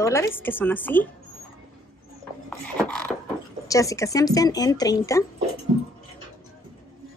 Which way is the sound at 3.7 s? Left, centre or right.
Centre.